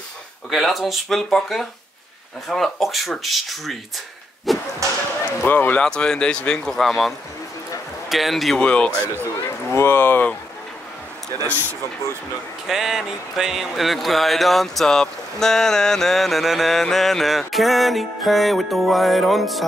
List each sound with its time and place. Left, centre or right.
0.5 s speech: centre
4.5 s whip: centre
5.4 s speech: left
5.8 s speech: centre
8.5 s speech: centre
9.0 s a sound: right
9.8 s speech: left
12.6 s speech: centre